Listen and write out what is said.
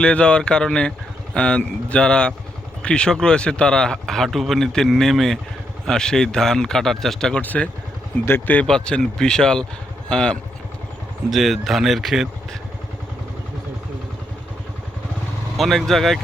যাওয়ার কারণে যারা কৃষক রয়েছে তারা হাঁটু পানিতে নেমে সেই ধান কাটার চেষ্টা করছে। দেখতেই পাচ্ছেন বিশাল যে ধানের ক্ষেত। অনেক জায়গায়।